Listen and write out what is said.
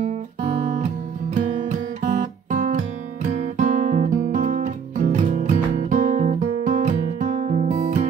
(no speech)